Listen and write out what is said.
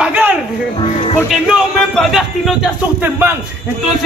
Pagar, porque no me pagaste y no te asustes, man. Entonces.